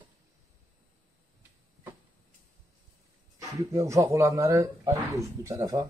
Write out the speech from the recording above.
Çürük ve ufak olanları ayırıyoruz bu tarafa.